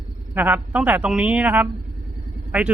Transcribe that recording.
นะครับ ตั้งแต่ตรงนี้นะครับ ไปถึง